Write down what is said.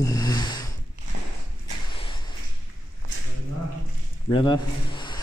River.